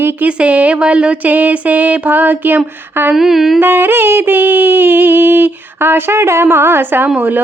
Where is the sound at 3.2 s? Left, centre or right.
Centre.